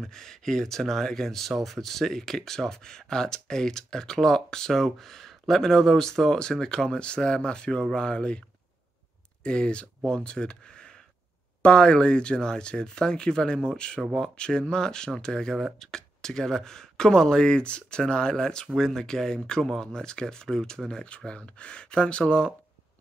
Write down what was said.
Here tonight against Salford City. Kicks off at 8 o'clock. So let me know those thoughts in the comments there. Matthew O'Riley is wanted by Leeds United. Thank you very much for watching. Marching on together. Come on, Leeds, tonight. Let's win the game. Come on, let's get through to the next round. Thanks a lot.